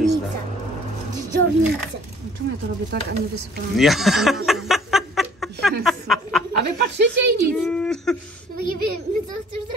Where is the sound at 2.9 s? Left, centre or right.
Right.